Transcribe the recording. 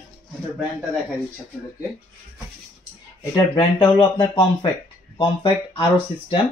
এটার ব্র্যান্ডটা দেখা দিচ্ছি আপনাদেরকে। এটার ব্র্যান্ডটা হলো আপনার কমফ্যাক্ট আরও সিস্টেম।